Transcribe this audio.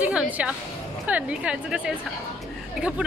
很强，快点离开这个现场，应该不能。